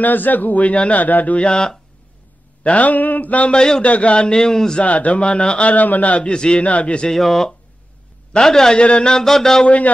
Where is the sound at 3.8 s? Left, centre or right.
Left.